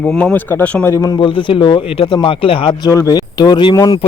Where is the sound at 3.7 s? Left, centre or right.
Left.